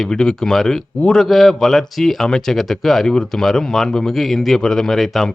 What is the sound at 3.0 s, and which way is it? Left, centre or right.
Speech, centre.